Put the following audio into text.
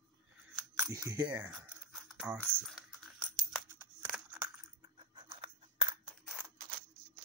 Yeah. Awesome.